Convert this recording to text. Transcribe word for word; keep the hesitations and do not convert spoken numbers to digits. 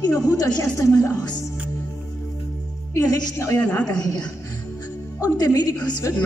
Ihr ruht euch erst einmal aus. Wir richten euer Lager her. Und der Medikus wird...